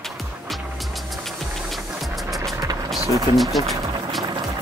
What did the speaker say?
So you can cook.